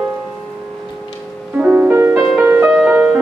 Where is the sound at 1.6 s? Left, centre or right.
Centre.